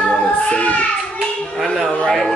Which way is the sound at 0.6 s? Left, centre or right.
Left.